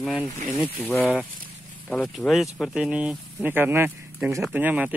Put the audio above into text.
Teman, ini dua. Kalau dua ya seperti ini. Ini karena yang satunya mati.